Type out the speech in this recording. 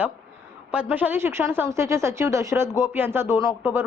पद्मशाली शिक्षण संस्थेचे सचिव दशरथ गोप यांचा 2 ऑक्टोबर.